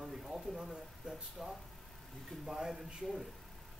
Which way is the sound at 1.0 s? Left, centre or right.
Centre.